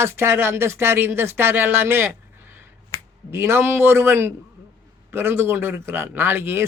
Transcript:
Star, அந்த star, இந்த star எல்லாமே தினம் ஒருவன் பிறந்து கொண்டு இருக்கிறான். நாளைக்கு.